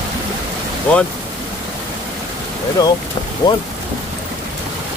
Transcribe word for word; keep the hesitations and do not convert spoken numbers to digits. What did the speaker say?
One. I know. One.